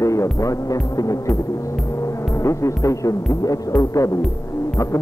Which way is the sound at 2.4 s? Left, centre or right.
Left.